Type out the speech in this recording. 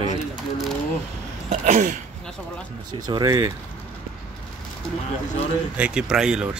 Masih sore. Iki prai, lur.